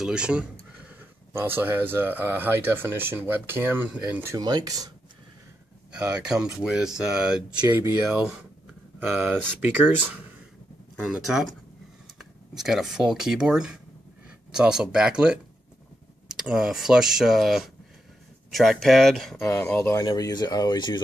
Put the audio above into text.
Resolution. Also has a high definition webcam and two mics. It comes with JBL speakers on the top. It's got a full keyboard. It's also backlit. Flush trackpad, although I never use it, I always use